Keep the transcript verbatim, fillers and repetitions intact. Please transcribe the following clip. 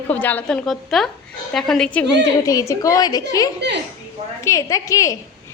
খুব জ্বালাতন করতো, তো এখন দেখছি ঘুম থেকে উঠে গেছে। কই দেখি, কে এটা? কে?